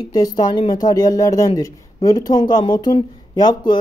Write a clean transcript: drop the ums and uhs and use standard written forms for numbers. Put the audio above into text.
Destani materyallerdendir. Börü Tonga Motun Yabgu.